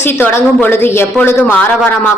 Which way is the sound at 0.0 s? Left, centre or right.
Left.